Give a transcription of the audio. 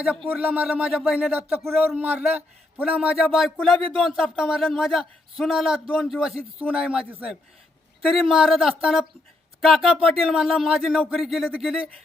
माझ्या पोरीला मारलं, माझ्या बहिणीला चकुऱ्यावर मारलं, पुन्हा माझ्या बायकोला बी दोन चापटा मारल्या आणि माझ्या सुनाला दोन जीवाशी सून आहे माझी साहेब. तरी मारत असताना काका पाटील म्हणला, माझी नोकरी गेली तर गेली.